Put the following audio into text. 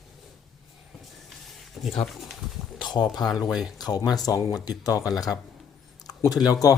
นี่ครับ ทอพารวยเขามาสองงวดติดต่อกันแล้วครับ งวดที่แล้วก็